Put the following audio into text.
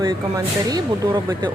Коментарі, буду робити.